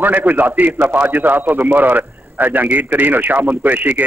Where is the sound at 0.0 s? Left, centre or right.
Right.